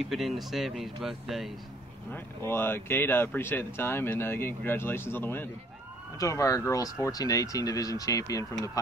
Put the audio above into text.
Keep it in the 70s both days. All right. Well, Cade, I appreciate the time, and again, congratulations on the win. I'm joined by our girls 14 to 18 division champion from the